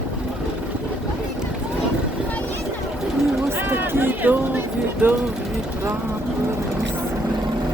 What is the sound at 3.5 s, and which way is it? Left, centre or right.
Run, right.